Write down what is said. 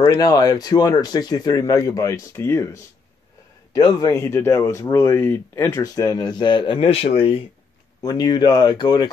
Right now I have 263 megabytes to use. The other thing he did that was really interesting is that initially when you'd go to